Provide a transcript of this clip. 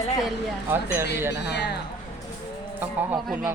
เตรเลีย ออสเตรเลียนะฮะ ต้องขอขอบคุณ